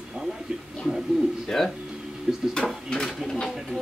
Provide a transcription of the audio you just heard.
I like it. I move. Yeah? It's the